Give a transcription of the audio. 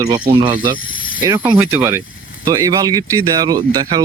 বা 15,000 এরকম হইতে পারে। তো এই বালগিটটি দেখার।